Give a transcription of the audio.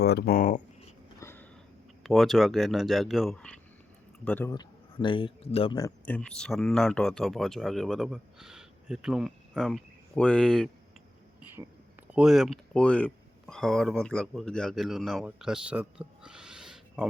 સવારમાં 5 વાગ્યાના જાગ્યો, બરાબર, અને એકદમ એમ સન્નાટો હતો 5 વાગે, બરાબર. એટલું એમ કોઈ સવારમાં લગભગ જાગેલું ના હોય. કસરત.